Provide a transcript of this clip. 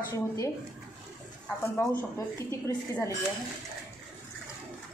अशी होते, आपण पाहू शकतो किती क्रिस्पी झालेली आहे.